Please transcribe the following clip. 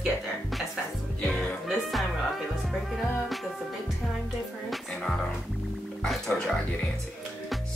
Get there as fast as we can. Yeah. This time we're like, okay, let's break it up. That's a big time difference. And I told you I get antsy.